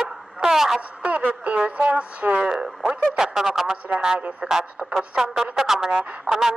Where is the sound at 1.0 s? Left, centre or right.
Right.